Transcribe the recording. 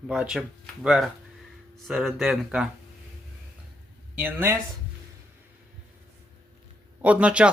Бачимо верх, серединка і низ. Одночасно.